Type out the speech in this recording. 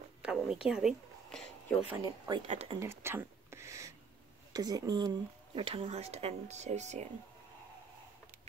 That will make you happy. You will find a light at the end of the tunnel. Does it mean your tunnel has to end so soon?